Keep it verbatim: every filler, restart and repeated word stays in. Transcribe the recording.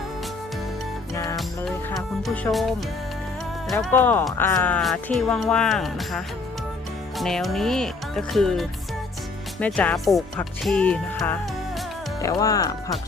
งามเลยค่ะคุณผู้ชม แล้วก็ที่ว่างๆนะคะ แนวนี้ก็คือ แม่จ๋าปลูกผักชีนะคะ แต่ว่าผัก